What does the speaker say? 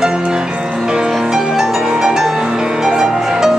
(no speech)